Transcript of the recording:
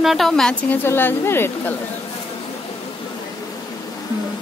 ওড়নাটাও matching এ চলে আসবে red colour.